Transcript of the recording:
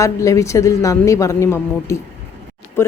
ലഭിച്ചതിൽ നന്ദി പറഞ്ഞ് മമ്മൂട്ടി.